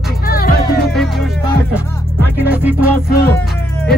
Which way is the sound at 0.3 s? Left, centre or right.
Left.